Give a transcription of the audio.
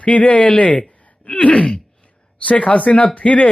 ফিরে এলে, শেখ হাসিনা ফিরে।